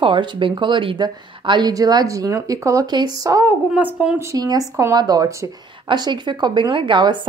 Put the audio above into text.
Forte, bem colorida, ali de ladinho, e coloquei só algumas pontinhas com a Dot. Achei que ficou bem legal essa.